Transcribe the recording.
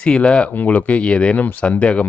உங்களுக்கு ஏதேனும் சந்தேகம்.